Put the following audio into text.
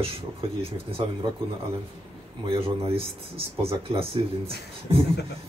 Też obchodziliśmy w tym samym roku, no ale moja żona jest spoza klasy, więc.